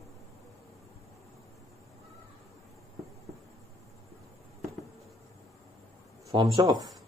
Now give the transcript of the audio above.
Forms of.